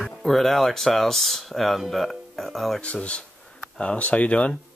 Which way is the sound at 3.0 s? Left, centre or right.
Centre.